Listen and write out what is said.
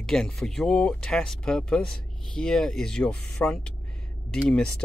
Again, for your test purpose, here is your front demister.